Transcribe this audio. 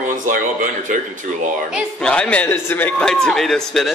Everyone's like, oh, Ben, you're taking too long. I managed to make my tomato spinach.